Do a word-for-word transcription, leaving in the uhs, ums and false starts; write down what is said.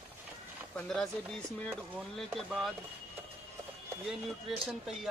पंद्रह से बीस मिनट घोलने के बाद ये न्यूट्रिशन तैयार।